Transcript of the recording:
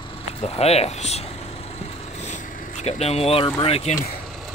To the house. Just got done water breaking.